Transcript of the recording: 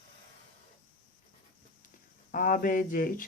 ABC.